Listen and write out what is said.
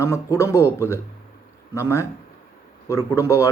நம்ம குடும்ப ஒப்புதல், நம்ம ஒரு குடும்ப.